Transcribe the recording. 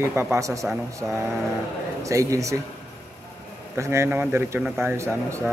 Ipapasa sa ano sa agency. Tapos ngayon naman diretso na tayo sa ano sa